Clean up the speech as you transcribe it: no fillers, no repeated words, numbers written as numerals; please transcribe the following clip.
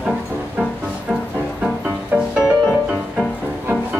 (no speech)